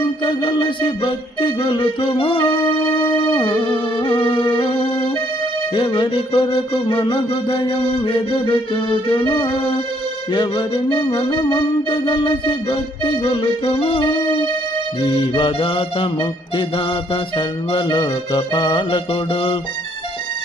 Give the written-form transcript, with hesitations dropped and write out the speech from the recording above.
గలసి భక్తి గొలుతుమో? ఎవరి కొరకు మన హృదయం ఎదురు చూచునో? ఎవరిని మనమంత గలసి భక్తి గొలుతుమో? జీవదాత ముక్తిదాత సర్వలోక పాలకుడు.